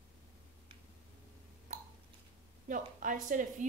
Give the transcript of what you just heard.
No, I said if you.